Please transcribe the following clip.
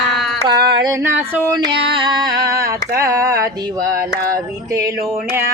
पाळणा सोन्याचा, दिवा लाविते लोण्या.